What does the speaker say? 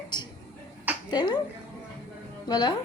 তাই না? বলো।